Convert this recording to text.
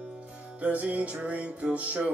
Does each wrinkle show?